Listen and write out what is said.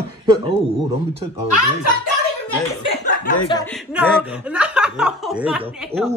Oh, don't be touching. Oh, there you go. Don't even make it. There you go. No, no. There you go.